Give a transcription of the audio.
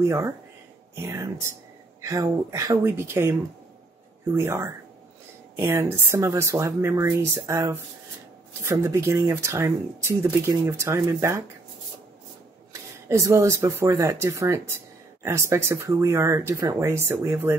We are and how we became who we are. And some of us will have memories of from the beginning of time to the beginning of time and back, as well as before that, different aspects of who we are, different ways that we have lived.